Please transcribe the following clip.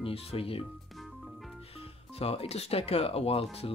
News4You. So it just take a while to